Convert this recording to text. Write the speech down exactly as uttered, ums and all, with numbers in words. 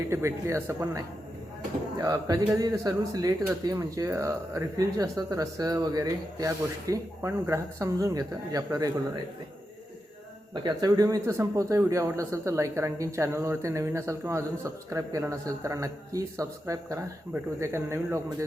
भेटली असं पण नाही. कधी कधी सर्व्हिस लेट जाते, म्हणजे रिफिल जे असतात रस्सं वगैरे त्या गोष्टी पण ग्राहक समजून घेतं जे आपलं रेग्युलर आहे ते. बाकी आजचा व्हिडिओ मी इथं संपवतोय. व्हिडिओ आवडला असेल तर लाईक करा. आणखी चॅनलवरती नवीन असेल किंवा अजून सबस्क्राईब केलं नसेल तर नक्की सबस्क्राईब करा. भेटू उद्या एका नवीन व्लॉगमध्ये.